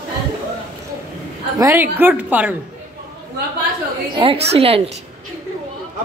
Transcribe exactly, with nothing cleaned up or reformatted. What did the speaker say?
Very good Parul, excellent.